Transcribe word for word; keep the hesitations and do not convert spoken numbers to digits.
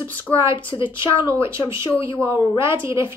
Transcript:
Subscribe to the channel, which I'm sure you are already, and if